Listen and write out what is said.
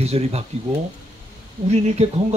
계절이 바뀌고 우리는 이렇게 건강.